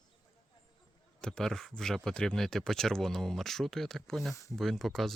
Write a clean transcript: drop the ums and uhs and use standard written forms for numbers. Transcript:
Тепер вже потрібно йти по червоному маршруту, я так поняв, бо він показує.